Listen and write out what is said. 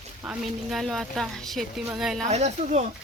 आम्ही निघालो आता शेती बघायला.